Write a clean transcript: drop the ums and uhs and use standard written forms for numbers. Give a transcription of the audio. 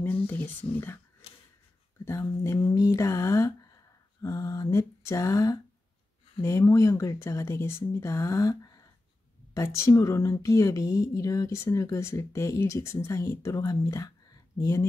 되겠습니다. 그 다음 냅니다. 냅자 네모형 글자가 되겠습니다. 받침으로는 비읍이 이렇게 선을 그었을 때 일직선상에 있도록 합니다. 니은의.